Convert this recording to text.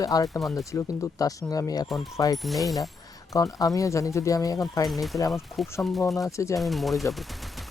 আরেকটা বান্দা ছিল, কিন্তু তার সঙ্গে আমি এখন ফাইট নেই না, কারণ আমিও জানি যদি আমি এখন ফাইট নেই তাহলে আমার খুব সম্ভাবনা আছে যে আমি মরে যাব।